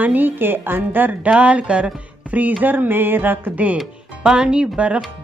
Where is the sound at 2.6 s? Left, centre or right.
Right.